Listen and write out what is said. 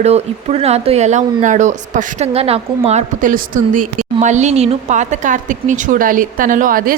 ఇప్పుడు నాతో ఎలా ఉన్నాడో స్పష్టంగా నాకు మార్పు తెలుస్తుంది. మళ్ళీ నేను పాత కార్తిక్ని చూడాలి. తనలో అదే.